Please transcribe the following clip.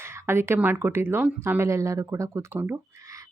ಅದಕ್ಕೆ ಮಾಡಿಕೊಟ್ಟಿದ್ಲು. ಆಮೇಲೆ ಎಲ್ಲರೂ ಕೂಡ ಕೂತ್ಕೊಂಡು.